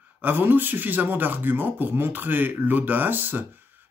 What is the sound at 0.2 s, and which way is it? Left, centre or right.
A man's voice, right.